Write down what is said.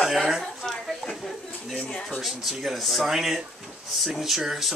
There. Name of person. So you got to sign it, signature. So.